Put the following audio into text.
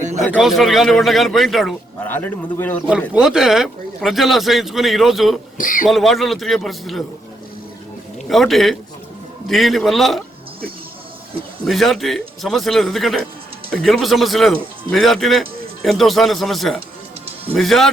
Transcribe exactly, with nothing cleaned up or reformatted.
Councillor కానీ వండ కానీ పోయింటాడు. ఆల్రెడీ ముందు పోయిన వాళ్ళు పోతే ప్రజలు అసహించుకుని ఈరోజు వాళ్ళు వార్డులలో తిరిగే పరిస్థితి లేదు. కాబట్టి దీనివల్ల మెజార్టీ సమస్య లేదు, ఎందుకంటే గెలుపు సమస్య లేదు, మెజార్టీనే ఎంతో స్థాన సమస్య. మెజార్టీ.